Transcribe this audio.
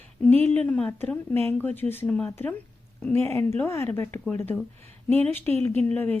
నీళ్లను మాత్రం, మ్యాంగో జ్యూస్ను మాత్రం ఎండలో ఆరబెట్టకూడదు. నేను స్టీల్ గిన్నెలో.